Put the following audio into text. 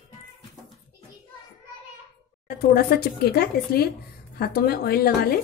थोड़ा सा चिपकेगा, इसलिए हाथों में ऑयल लगा लें।